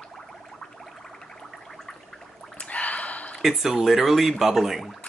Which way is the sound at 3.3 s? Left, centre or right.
Centre.